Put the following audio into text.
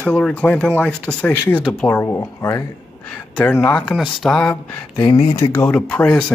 Hillary Clinton likes to say, she's deplorable, right? They're not going to stop. They need to go to prison.